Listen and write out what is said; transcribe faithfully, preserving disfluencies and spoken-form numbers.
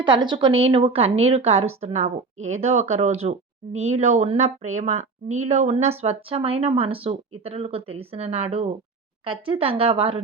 తలుచుకుని నువ్వు కన్నీరు కారుస్తున్నావు. ఏదో ఒక రోజు నీలో ఉన్న ప్రేమ, నీలో ఉన్న స్వచ్ఛమైన మనసు ఇతరులకు తెలిసిన నాడు ఖచ్చితంగా వారు.